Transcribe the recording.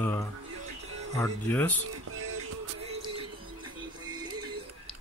RDS.